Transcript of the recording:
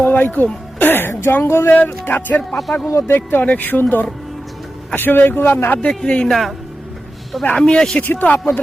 আলাইকুম। জঙ্গলের গাছের পাতাগুলো দেখতে অনেক সুন্দর, আসলে এগুলা না দেখলেই না। তবে আমি এসেছি তো আপনাদের।